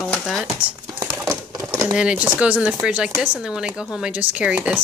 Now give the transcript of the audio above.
All of that. And then it just goes in the fridge like this, and then when I go home, I just carry this.